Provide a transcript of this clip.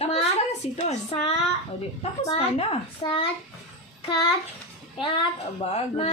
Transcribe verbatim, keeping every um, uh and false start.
Tapos ka na si Ton. Sa. O, di, tapos ka na. Sat. Kat. Yat. Aba, good.